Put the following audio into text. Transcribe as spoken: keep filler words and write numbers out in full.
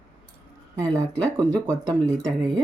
மேலாக்கில் கொஞ்சம் கொத்தமல்லி தழையை.